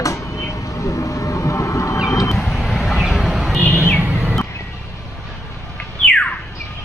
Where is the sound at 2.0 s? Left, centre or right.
Left.